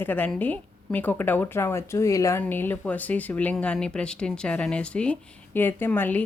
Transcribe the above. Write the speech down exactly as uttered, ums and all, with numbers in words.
కదండి. మీకు ఒక డౌట్ రావచ్చు, ఇలా నీళ్లు పోసి శివలింగాన్ని ప్రతిష్ఠించారనేసి. ఇదైతే మళ్ళీ.